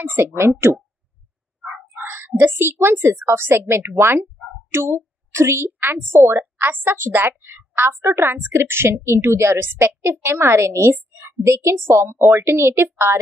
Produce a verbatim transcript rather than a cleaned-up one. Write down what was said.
And segment two. The sequences of segment one, two, three and four are such that after transcription into their respective m R N As, they can form alternative R